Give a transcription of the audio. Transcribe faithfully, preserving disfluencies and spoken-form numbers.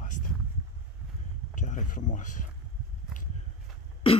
Asta. Chiar e frumos.